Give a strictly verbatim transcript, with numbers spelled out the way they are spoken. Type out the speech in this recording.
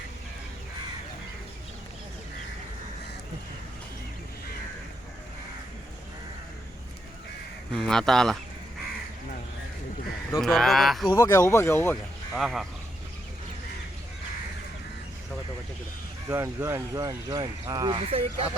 हम्म, आता आला. डोक्यावर, डोक्यावर. उभं घ्या, उभं घ्या, उभं घ्या. हा हा. Joint joint joint joint. हा.